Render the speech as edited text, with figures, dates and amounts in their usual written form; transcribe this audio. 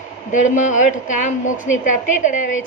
ધર્મ, અર્થ, કામ, મોક્ષની પ્રાપ્તિ કરાવે.